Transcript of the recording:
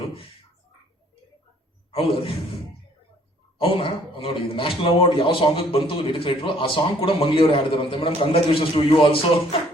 ಹೌದಾ? ಹೌದಾ? ನೋಡಿ, ನ್ಯಾಷನಲ್ ಅವಾರ್ಡ್ ಯಾವ ಸಾಂಗ್ ಬಂತು ಲಿರಿಕ್ಸ್ ರೈಟರು, ಆ ಸಾಂಗ್ ಕೂಡ ಮಂಗ್ಲಿ ಅವರೇ ಹಾಡಿದಾರಂತೆ. Madam, congratulations to you also.